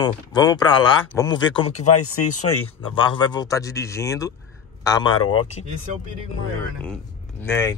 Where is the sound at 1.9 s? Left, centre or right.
Left.